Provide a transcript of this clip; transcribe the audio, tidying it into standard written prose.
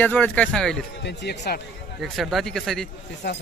या जोड्याचे काय सांगायले? त्यांची 160. 160. दाती कसं आहे ते? ते 6.